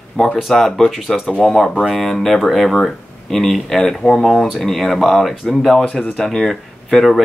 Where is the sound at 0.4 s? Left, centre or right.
Centre.